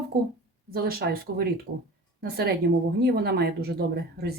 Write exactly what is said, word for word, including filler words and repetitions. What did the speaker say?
Залишаю сковорідку на середньому вогні, вона має дуже добре розігрітися.